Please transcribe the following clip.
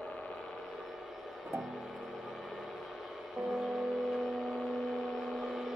(no speech)